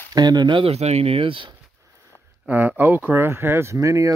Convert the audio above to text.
And another thing is, okra has many